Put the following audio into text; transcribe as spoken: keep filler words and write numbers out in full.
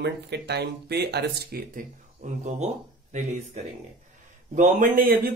के टाइम पे अरेस्ट किए थे, उनको वो रिलीज करेंगे। गवर्नमेंट ने यह भी।